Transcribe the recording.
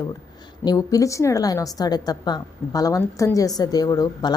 నీవు పిలిచిన యెడల ఆయన వస్తాడే తప్ప బలవంతం చేసే దేవుడు.